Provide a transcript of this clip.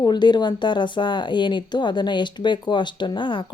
ಉಳಿದಿರುವಂಥ ರಸ ಏನಿತ್ತು ಅದನ್ನು ಎಷ್ಟು ಬೇಕೋ ಅಷ್ಟನ್ನು.